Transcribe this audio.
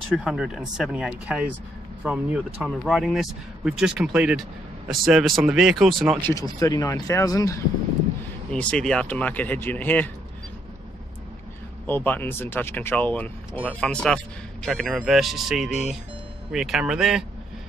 278 Ks from new at the time of writing this. We've just completed a service on the vehicle, so not due till 39,000. And you see the aftermarket head unit here. All buttons and touch control and all that fun stuff. Chuck it in reverse, you see the rear camera there.